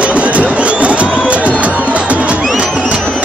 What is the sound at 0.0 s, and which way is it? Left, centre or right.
Crowd, right.